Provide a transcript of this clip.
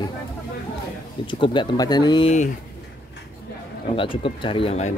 Ini cukup nggak tempatnya nih? Kalau nggak cukup cari yang lain.